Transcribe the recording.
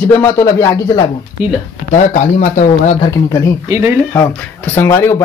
जीबे मत, तोला अभी आगी जलाबो। इला। त काली माता वो धर के निकलही। ई धइले? हाँ, तो संगवारी हो।